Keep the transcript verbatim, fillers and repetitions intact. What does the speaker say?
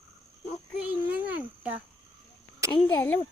നോക്ക്, ഇങ്ങനെ കേട്ടോ. അതിന്റെ ഇല.